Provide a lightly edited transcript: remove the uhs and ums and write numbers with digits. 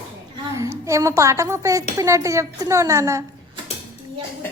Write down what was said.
ఏమో పాఠం చెప్పినట్టు చెప్తున్నావు నాన్న.